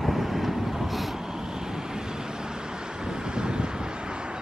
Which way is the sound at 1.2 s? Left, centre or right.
Centre.